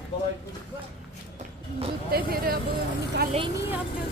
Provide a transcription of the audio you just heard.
जूते फिर अब निकाले ही नहीं आपने।